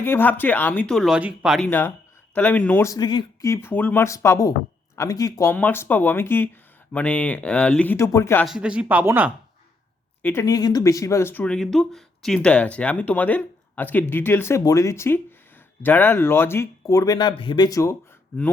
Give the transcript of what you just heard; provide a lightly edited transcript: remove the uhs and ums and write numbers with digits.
অনেকেই ভাবছে আমি তো লজিক পারি না, তাহলে আমি নোটস লিখে কি ফুল মার্কস পাবো? আমি কি কম মার্কস পাবো? আমি কি মানে লিখিত পরীক্ষা 80-80 পাবো না? এটা নিয়ে কিন্তু বেশিরভাগ স্টুডেন্ট কিন্তু চিন্তায় আছে। আমি তোমাদের আজকে ডিটেলসে বলে দিচ্ছি, যারা লজিক করবে না ভেবেছো।